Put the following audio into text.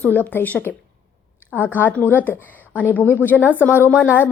સુલભ થઈ શકે. આ ખાતમુહૂર્ત અને ભૂમિપૂજનના સમારોહમાં નાયબ